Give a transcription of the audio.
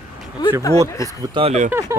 Вообще в отпуск в Италию.